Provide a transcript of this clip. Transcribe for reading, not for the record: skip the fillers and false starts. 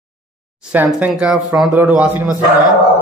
Samsung का front load washing machine है।